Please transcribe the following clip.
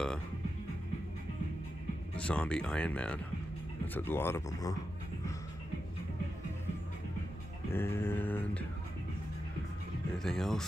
Zombie Iron Man. That's a lot of them, huh? And anything else?